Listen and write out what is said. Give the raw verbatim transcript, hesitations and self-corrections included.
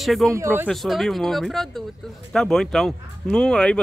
Chegou um professor ali, um homem. Produto. Tá bom, então. No, aí.